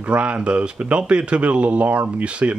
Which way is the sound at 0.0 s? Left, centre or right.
Right.